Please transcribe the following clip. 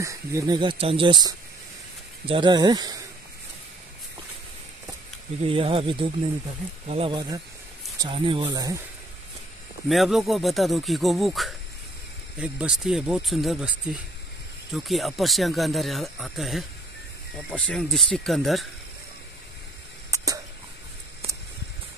गिरने का चांसेस ज़्यादा है, क्योंकि यहाँ अभी धूप नहीं निकला है, काला बादल छाने वाला है। मैं आप लोग को बता दूं कि गोबुक एक बस्ती है, बहुत सुंदर बस्ती, जो कि अपर सियांग का अंदर आता है, अपर सियांग डिस्ट्रिक्ट के अंदर।